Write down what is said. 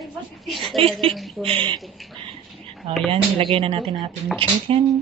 O, yan. Ilagay na natin ang ating chicken.